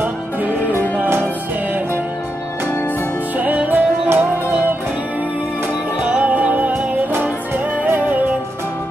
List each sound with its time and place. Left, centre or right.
3.3 s music: right
5.9 s music: right